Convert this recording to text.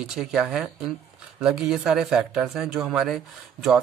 पीछे क्या है, इन मतलब कि ये सारे फैक्टर्स हैं जो हमारे जॉब।